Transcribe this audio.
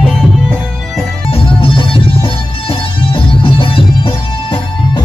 (no speech)